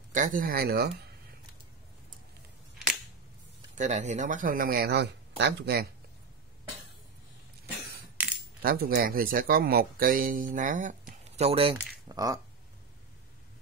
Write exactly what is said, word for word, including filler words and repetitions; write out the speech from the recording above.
Cái thứ hai nữa, cây này thì nó mắc hơn năm ngàn thôi, tám mươi ngàn. tám mươi ngàn thì sẽ có một cây ná châu đen đó.